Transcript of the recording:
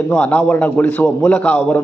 ಅನಾವರಣಗೊಳಿಸುವ ಮೂಲಕ ಅವರು.